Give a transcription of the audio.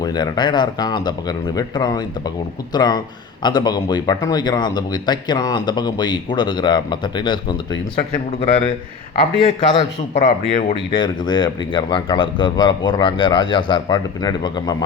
கொஞ்சம் நேரம் டயர்டாக இருக்கான். அந்த பக்கம் நின்று வெட்டுறான், இந்த பக்கம் ஒன்று குத்துறான், அந்த பக்கம் போய் பட்டன் வைக்கிறான், அந்த பக்கம் தைக்கிறான், அந்த பக்கம் போய் கூட இருக்கிற மற்ற டெய்லர்ஸ்க்கு வந்துட்டு இன்ஸ்ட்ரக்ஷன் கொடுக்குறாரு. அப்படியே கதை சூப்பராக அப்படியே ஓடிக்கிட்டே இருக்குது அப்படிங்கிறது தான். கலர் போடுறாங்க. ராஜா சார் பாட்டு பின்னாடி பக்கமாக.